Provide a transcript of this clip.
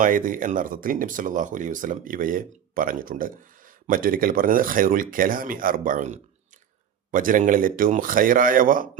എന്നർത്ഥത്തിൽ നബി സല്ലല്ലാഹു അലൈഹി വസല്ലം ഇവയെ പറഞ്ഞിട്ടുണ്ട്. മറ്റൊരിക്കൽ പറഞ്ഞത് ഖൈറുൽ കലാമി അർബഉൻ, വചനങ്ങളിൽ ഏറ്റവും ഖൈറായവ.